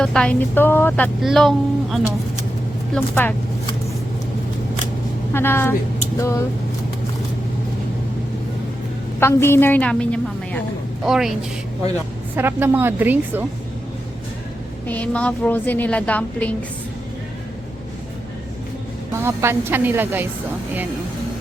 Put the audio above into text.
Tayo nito, tatlong pack. Hana, dol. Pang dinner namin yung mamaya. Orange. Sarap ng mga drinks, oh. Ayan, mga frozen nila, dumplings. Mga panchan nila, guys, oh. Ayan, oh.